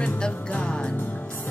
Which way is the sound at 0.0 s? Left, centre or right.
Centre.